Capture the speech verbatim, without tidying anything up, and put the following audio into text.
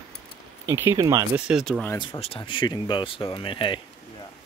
And keep in mind, this is Dorian's first time shooting bow, so I mean, hey. Yeah.